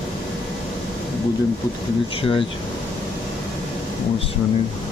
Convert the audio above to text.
Будемо підключати. Ось вони.